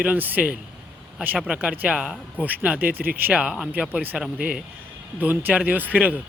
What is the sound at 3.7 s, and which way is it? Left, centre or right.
A man's voice, centre.